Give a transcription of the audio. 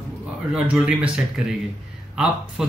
Jewellery में set करेंगे। आप।